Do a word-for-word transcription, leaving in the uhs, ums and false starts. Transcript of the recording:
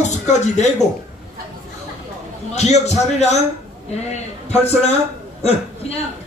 수까지 내고 기억 잘해라. 네. 팔선아. 응. 그냥.